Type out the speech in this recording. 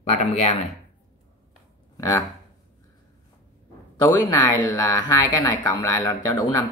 300g này. Túi này là hai cái này cộng lại là cho đủ 5.